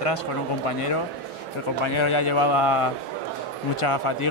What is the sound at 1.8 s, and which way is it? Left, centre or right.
Speech, left.